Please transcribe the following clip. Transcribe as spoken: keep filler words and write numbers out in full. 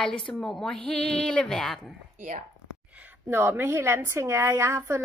Dejligste mormor i hele verden. Ja. Nå, men en helt anden ting er, at jeg har fået.